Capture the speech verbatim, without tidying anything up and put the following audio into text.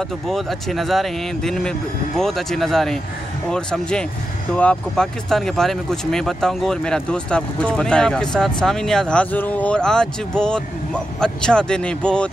तो बहुत अच्छे नज़ारे हैं, दिन में बहुत अच्छे नज़ारे हैं। और समझें तो आपको पाकिस्तान के बारे में कुछ मैं बताऊंगा और मेरा दोस्त आपको कुछ बताएगा। तो मैं आपके साथ सामी नियाज़ हाजिर हूँ और आज बहुत अच्छा दिन है, बहुत।